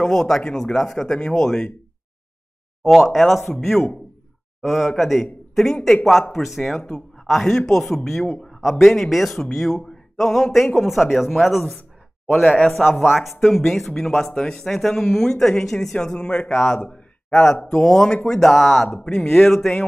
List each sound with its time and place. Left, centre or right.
0.0 s speech: centre
2.8 s a man's voice: centre
12.3 s speech: left
12.6 s a man's voice: centre
16.2 s a man's voice: left; by 19.8 s centre